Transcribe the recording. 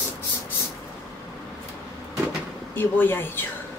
Y voy a ello.